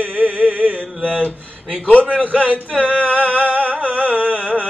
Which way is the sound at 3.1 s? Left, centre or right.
Right.